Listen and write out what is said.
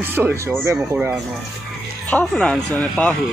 しそうでしょ。でもこれパフなんですよね、パフ。